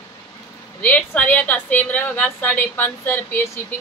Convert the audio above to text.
Rate सारिया का same रहेगा, 550 रुपये शिपिंग।